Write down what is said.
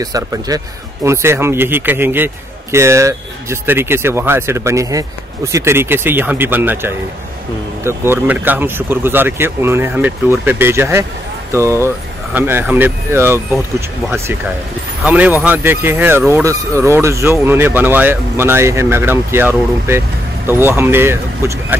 सरपंच है, उनसे हम यही कहेंगे कि जिस तरीके से वहाँ एसेट बने हैं उसी तरीके से यहाँ भी बनना चाहिए। तो गवर्नमेंट का हम शुक्रगुजार कि उन्होंने हमें टूर पे भेजा है, तो हमने बहुत कुछ वहाँ सीखा है। हमने वहाँ देखे हैं रोड जो उन्होंने बनाए हैं, मैकडम किया रोडों पे, तो वो हमने कुछ।